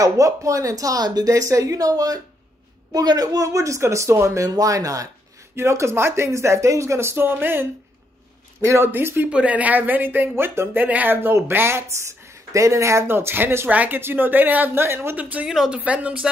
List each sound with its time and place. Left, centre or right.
0.0 s speech: right
4.5 s speech: right
15.1 s speech: centre
15.4 s speech: centre
15.8 s speech: centre